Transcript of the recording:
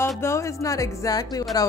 Although it's not exactly what I